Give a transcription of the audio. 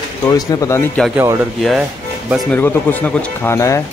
तो इसने पता नहीं क्या क्या ऑर्डर किया है, बस मेरे को तो कुछ ना कुछ खाना है।